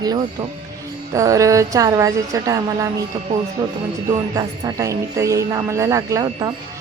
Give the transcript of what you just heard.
होतो. तर 4 वाजेच्या टायमाला आम्ही इथं पोहोचलो होतो, म्हणजे 2 तासचा टाईम इथं यायला आम्हाला लागला होता.